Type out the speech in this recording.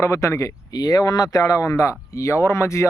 ప్రభుత్వానికి ఏమన్నా తేడా ఉందా? ఎవరు మంచి?